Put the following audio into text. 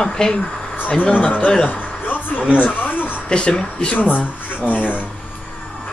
Penge. Annernartoq ila. Tassami isumaa.